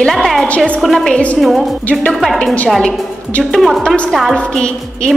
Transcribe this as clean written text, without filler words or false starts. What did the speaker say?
ఇలా తయారు చేసుకున్న పేస్ట్ను జుట్టుకు పట్టించాలి. జుట్టు మొత్తం స్కాల్ఫ్కి ఈ